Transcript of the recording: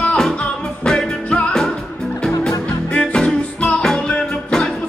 I'm afraid to drive. It's too small and the price was.